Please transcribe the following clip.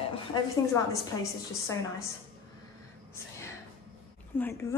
Everything's about this place is just so nice. So yeah, like that.